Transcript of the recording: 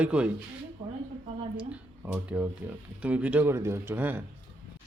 কই? ওকে ওকে ওকে, তুমি ভিডিও করে দিও একটু, হ্যাঁ।